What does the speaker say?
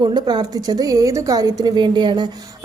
കൊണ്ട് പ്രാർത്ഥിച്ചത് ഏതു കാര്യത്തിനു വേണ്ടിയാണ്?